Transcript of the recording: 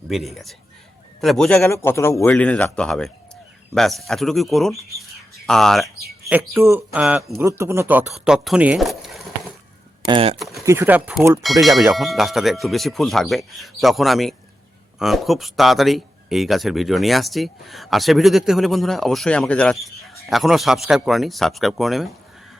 বেরিয়ে গেছে। তাহলে বোঝা গেল কতটা ওয়েলডিনেস রাখতে হবে। ব্যাস, এতটুকুই করুন। আর একটু গুরুত্বপূর্ণ তথ্য নিয়ে, কিছুটা ফুল ফুটে যাবে যখন গাছটাতে একটু বেশি ফুল থাকবে, তখন আমি খুব তাড়াতাড়ি এই গাছের ভিডিও নিয়ে আসছি। আর সে ভিডিও দেখতে হলে বন্ধুরা অবশ্যই আমাকে যারা এখনও সাবস্ক্রাইব করেনি সাবস্ক্রাইব করে নেবেন।